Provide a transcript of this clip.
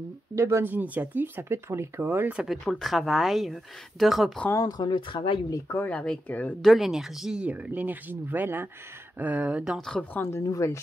De bonnes initiatives, ça peut être pour l'école, ça peut être pour le travail, de reprendre le travail ou l'école avec de l'énergie, l'énergie nouvelle, hein, d'entreprendre de nouvelles